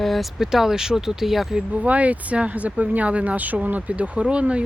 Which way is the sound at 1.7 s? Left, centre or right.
Right.